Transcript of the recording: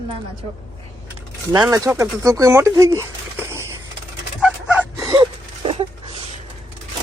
નાના છોકરા. નાના છોકરા તો તું કોઈ મોટી થઈ ગઈ.